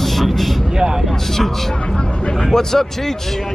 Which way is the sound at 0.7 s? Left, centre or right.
Centre.